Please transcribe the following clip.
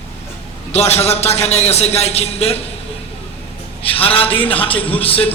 10,000 টাকা নিয়ে গেছে গাই কিনবে, সারাদিন হাটে ঘুরছে।